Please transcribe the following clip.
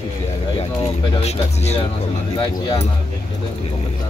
Al gade machandiz yo, kòman depo a ye.